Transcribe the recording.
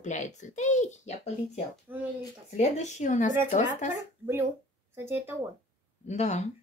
Цепляется. Эй, я полетел. Следующий у нас кто, Стас? Блю. Кстати, это он. Да.